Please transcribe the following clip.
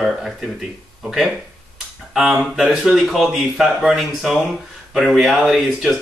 Activity, okay? That is really called the fat burning zone, but in reality it's just